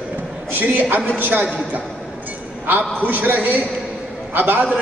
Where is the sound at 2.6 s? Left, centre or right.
Right.